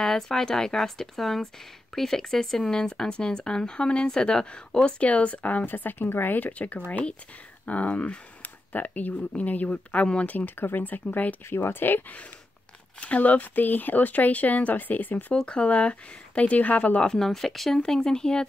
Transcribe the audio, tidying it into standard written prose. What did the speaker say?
Pairs, fire digraphs, diphthongs, prefixes, synonyms, antonyms, and homonyms. So they're all skills for second grade, which are great. That you know I'm wanting to cover in second grade if you are too. I love the illustrations. Obviously it's in full colour. They do have a lot of non-fiction things in here.